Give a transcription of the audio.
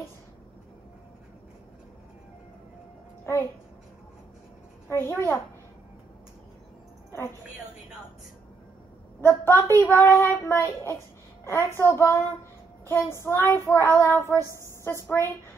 Alright, here we go. Alright. Clearly not. The bumpy road ahead, my axle bone can slide for allow for the spring.